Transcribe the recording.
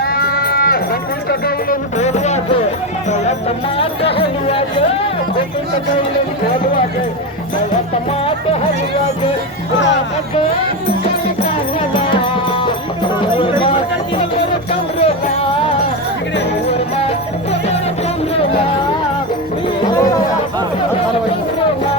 गोकुळच्या गवळण ढोल वाजे, तळ्यात मात हलवाजे. गोकुळच्या गवळण ढोल वाजे, तळ्यात मात हलवाजे. राधा ग कान्हाला, कमरेला, कमरेला.